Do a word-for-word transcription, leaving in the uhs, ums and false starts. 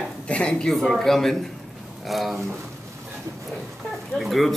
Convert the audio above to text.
Thank you for coming. Um, the group.